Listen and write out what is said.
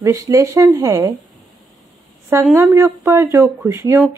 विश्लेषण है, संगम युग पर जो खुशियों।